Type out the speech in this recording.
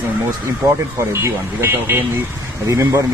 Most important for everyone because when we remember.